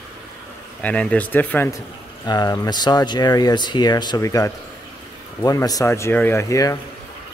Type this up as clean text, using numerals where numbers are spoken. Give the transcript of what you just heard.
And then there's different massage areas here. So we got one massage area here.